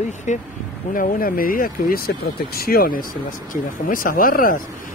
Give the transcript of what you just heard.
Dije, una buena medida que hubiese protecciones en las esquinas, como esas barras.